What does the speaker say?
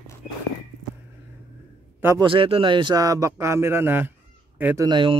Tapos ito na yung sa back camera na. Ito na yung